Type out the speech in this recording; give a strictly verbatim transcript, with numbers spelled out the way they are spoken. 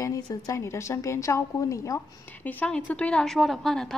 一直在你的身边照顾你哦。你上一次对他说的话呢，他。